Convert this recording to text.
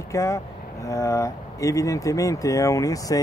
Evidentemente è un insetto.